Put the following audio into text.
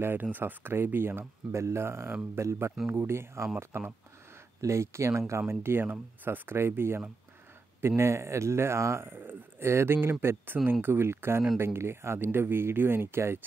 എല്ലാവരും സബ്സ്ക്രൈബ് ചെയ്യണം, bell button കൂടി അമർത്തണം, ലൈക്ക് ചെയ്യണം, കമൻറ്റ് ചെയ്യണം, സബ്സ്ക്രൈബ് ചെയ്യണം. പിന്നെ ഏതെങ്കിലും പെറ്റ്സ് നിങ്ങൾക്ക് വിൽക്കാനുണ്ടെങ്കിൽ അതിന്റെ വീഡിയോ എനിക്ക് അയച്ചു.